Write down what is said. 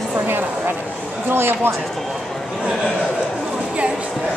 For Hannah already. You can only have one. Yes.